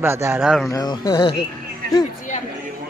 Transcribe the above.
About that, I don't know.